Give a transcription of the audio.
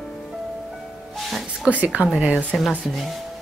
はい、少しカメラ寄せますね。